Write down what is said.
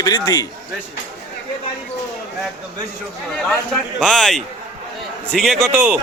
বৃদ্ধি। ভাই ঝিঙে কত?